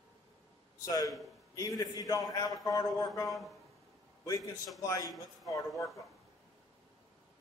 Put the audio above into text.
So even if you don't have a car to work on, we can supply you with a car to work on.